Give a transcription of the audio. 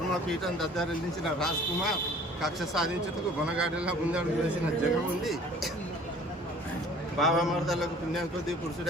పీఠం దద్దరిల్లించిన రాజ్ కుమార్ కక్ష సాధించుటకు బొనగాడిలా ముందడుగు వేసిన జగముంది. బాబా మరదలకు పుణ్యం కొద్దీ పురుషుడు.